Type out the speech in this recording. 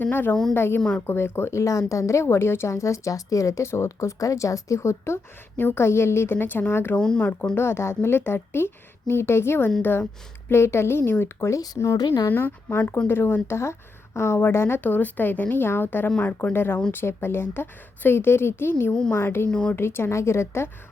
ಇದನ್ನು ರೌಂಡಾಗಿ ಮಾಡ್ಕೋಬೇಕು, ಇಲ್ಲ ಅಂತಂದರೆ ಒಡೆಯೋ ಚಾನ್ಸಸ್ ಜಾಸ್ತಿ ಇರುತ್ತೆ. ಸೊ ಅದಕ್ಕೋಸ್ಕರ ಜಾಸ್ತಿ ಹೊತ್ತು ನೀವು ಕೈಯಲ್ಲಿ ಇದನ್ನು ಚೆನ್ನಾಗಿ ರೌಂಡ್ ಮಾಡಿಕೊಂಡು ಅದಾದಮೇಲೆ ತಟ್ಟಿ ನೀಟಾಗಿ ಒಂದು ಪ್ಲೇಟಲ್ಲಿ ನೀವು ಇಟ್ಕೊಳ್ಳಿ. ನೋಡಿರಿ, ನಾನು ಮಾಡ್ಕೊಂಡಿರುವಂತಹ ವಡಾನ ತೋರಿಸ್ತಾ ಇದ್ದೇನೆ ಯಾವ ಥರ ಮಾಡಿಕೊಂಡೆ ರೌಂಡ್ ಶೇಪಲ್ಲಿ ಅಂತ. ಸೊ ಇದೇ ರೀತಿ ನೀವು ಮಾಡಿರಿ ನೋಡಿರಿ, ಚೆನ್ನಾಗಿರುತ್ತೆ.